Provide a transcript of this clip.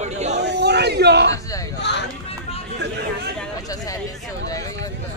अच्छा, साइलेंस हो जाएगा ये।